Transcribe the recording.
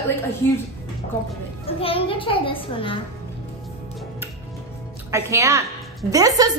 Like a huge gulp of it. Okay, I'm gonna try this one now. I can't. This is